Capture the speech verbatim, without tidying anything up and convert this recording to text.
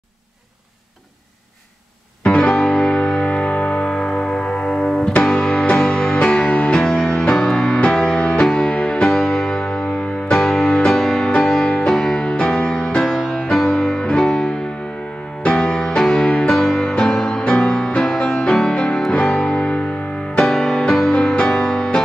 (no speech)